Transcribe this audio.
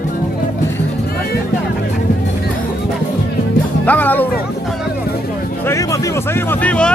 Dame la luz, bro. Seguimos activos, seguimos activos.